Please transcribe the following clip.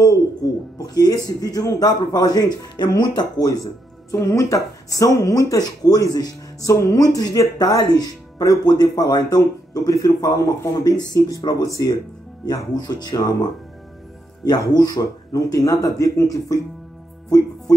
Pouco, porque esse vídeo não dá para falar, gente, é muita coisa. São muitas coisas, são muitos detalhes para eu poder falar. Então, eu prefiro falar de uma forma bem simples para você. Yahushua te ama. Yahushua não tem nada a ver com o que foi.